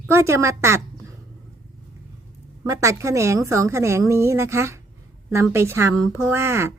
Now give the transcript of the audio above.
ก็จะมาตัด แขนงสองแขนงนี้นะคะ นำไปชำเพราะว่า